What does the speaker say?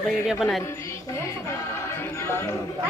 Video बना रही।